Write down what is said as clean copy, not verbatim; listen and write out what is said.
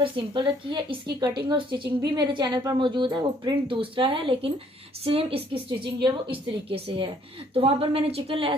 Simple रखी है। इसकी कटिंग और स्टिचिंग भी मेरे चैनल पर मौजूद है। वो प्रिंट दूसरा है लेकिन सेम इसकी स्टिचिंग जो है वो इस तरीके से है। तो वहां पर मैंने चिकन लेस।